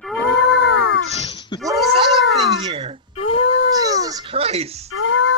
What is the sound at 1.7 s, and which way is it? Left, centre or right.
Cat, centre.